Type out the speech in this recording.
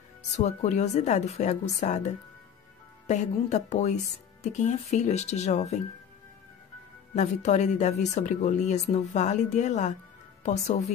Sua curiosidade foi aguçada. Pergunta, pois, de quem é filho este jovem? Na vitória de Davi sobre Golias no vale de Elá, posso ouvir.